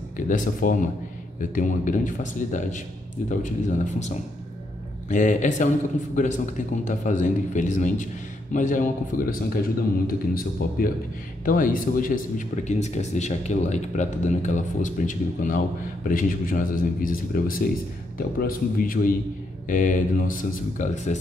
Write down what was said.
Porque dessa forma eu tenho uma grande facilidade de estar utilizando a função. Essa é a única configuração que tem como estar fazendo, infelizmente, mas já é uma configuração que ajuda muito aqui no seu pop-up. Então é isso, eu vou deixar esse vídeo por aqui. Não esquece de deixar aquele like para estar dando aquela força pra gente aqui no canal, pra gente continuar trazendo vídeos assim pra vocês. Até o próximo vídeo aí do nosso Samsung Galaxy.